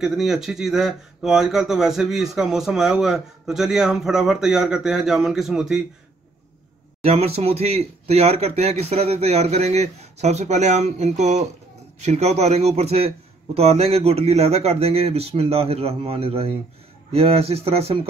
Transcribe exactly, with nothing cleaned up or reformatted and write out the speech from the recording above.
कितनी अच्छी चीज़ है। तो आजकल तो वैसे भी इसका मौसम आया हुआ है। तो चलिए हम फटाफट तैयार करते हैं जामुन की स्मूथी। जामुन स्मूथी तैयार करते हैं। किस तरह से तैयार करेंगे, सबसे पहले हम इनको छिलका उतारेंगे, ऊपर से उतार लेंगे, गुठली लहदा कर देंगे। बिस्मिल्लाहिर्रहमानिर्रहीम। ये ऐसे इस तरह से।